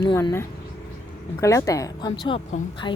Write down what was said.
นวลนะ ก็แล้วแต่ความชอบของใคร